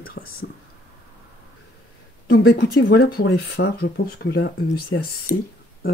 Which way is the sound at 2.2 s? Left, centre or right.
Left.